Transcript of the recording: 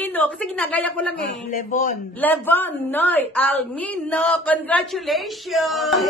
Kasi ginagaya ko lang eh. Levon. Levon Noy Almino, congratulations!